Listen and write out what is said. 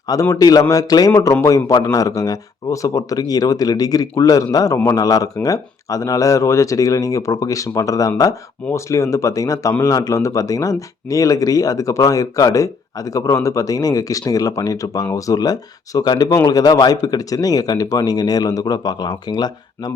அது மட்டும் இல்லாமல் கிளைமேட் ரொம்ப இம்பார்ட்டண்ட்டாக இருக்குங்க. ரோஸை பொறுத்த வரைக்கும் 27 டிகிரிக்குள்ளே இருந்தால் ரொம்ப நல்லா இருக்குங்க. அதனால் ரோஜா செடிகளை நீங்கள் ப்ரொபகேஷன் பண்ணுறதா இருந்தால் மோஸ்ட்லி வந்து பார்த்திங்கன்னா தமிழ்நாட்டில் வந்து பார்த்திங்கன்னா நீலகிரி, அதுக்கப்புறம் ஏற்காடு, அதுக்கப்புறம் வந்து பார்த்திங்கன்னா இங்கே கிருஷ்ணகிரியில் பண்ணிகிட்ருப்பாங்க, ஒசூரில். ஸோ கண்டிப்பாக உங்களுக்கு ஏதாவது வாய்ப்பு கிடைச்சதுன்னா நீங்கள் கண்டிப்பாக நேரில் வந்து கூட பார்க்கலாம். ஓகேங்களா? நம்ம.